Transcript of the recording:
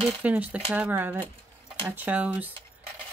I did finish the cover of it. I chose